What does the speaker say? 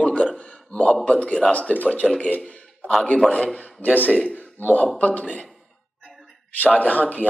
छोड़कर मोहब्बत के रास्ते पर चल के आगे बढ़ें। जैसे मोहब्बत में शाहजहां की।